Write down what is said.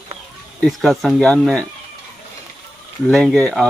इसका संज्ञान में लेंगे।